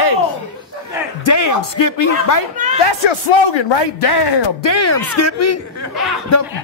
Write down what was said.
Damn, Skippy, right? That's your slogan, right? Damn, damn, Skippy.